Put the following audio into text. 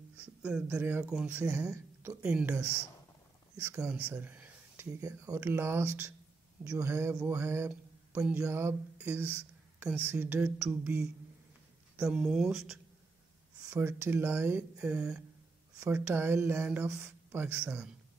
दरिया कौन से हैं? तो इंडस इसका आंसर है, ठीक है। और लास्ट जो है वो है Punjab is considered to be the most fertile land of Pakistan।